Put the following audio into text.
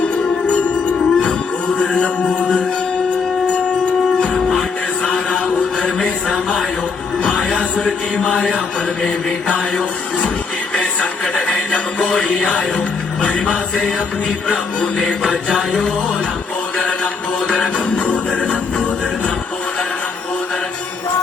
लंबोदर लंबोदर। ब्रह्मांड सारा उदर में समायो, मायासुर की माया पल में मिटायो। सृष्टि पे संकट है जब कोई आयो, महिमा से अपनी प्रभु ने बचायो। लंबोदर लंबोदर लंबोदर लंबोदर लंबोदर लंबोदर।